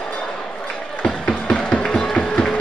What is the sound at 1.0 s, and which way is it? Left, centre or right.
Music, left.